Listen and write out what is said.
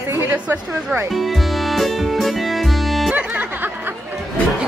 See, he just switched to his right. You